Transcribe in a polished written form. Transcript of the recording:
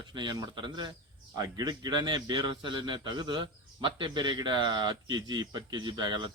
ತಕ್ಷಣ ಏನ್ ಮಾಡ್ತಾರೆ ಅಂದ್ರೆ, ಆ ಗಿಡಕ್ಕೆ ಗಿಡನೇ ಬೇರೆ ಸಲನೇ ತೆಗೆದು ಮತ್ತೆ ಬೇರೆ ಗಿಡ 10 ಕೆಜಿ 20 ಕೆಜಿ ಬ್ಯಾಗೆಲ್ಲ.